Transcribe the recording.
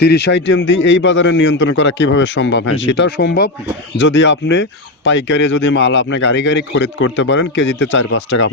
30 item দিয়ে এই বাজারে নিয়ন্ত্রণ করা কিভাবে সম্ভব? হ্যাঁ, সেটাও সম্ভব যদি আপনি পাইকারি যদি মাল আপনি গাড়ি গাড়ি খরিদ করতে পারেন, কেজিতে 4-5 টাকা।